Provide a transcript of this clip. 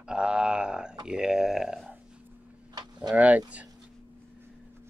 Ah, yeah. All right.